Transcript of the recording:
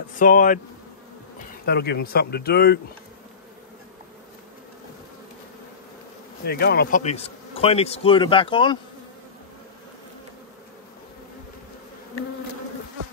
Side, that'll give them something to do. There you go, and I'll pop the queen excluder back on.